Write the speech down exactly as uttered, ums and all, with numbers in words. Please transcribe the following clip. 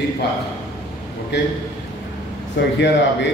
Part. Okay. So here are various.